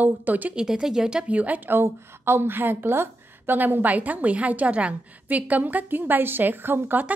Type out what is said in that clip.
Tổ chức Y tế Thế giới WHO, ông Hans Kluge, vào ngày 7 tháng 12 cho rằng việc cấm các chuyến bay sẽ không có tác.